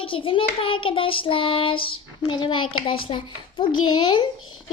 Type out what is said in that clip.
Herkese merhaba arkadaşlar. Merhaba arkadaşlar. Bugün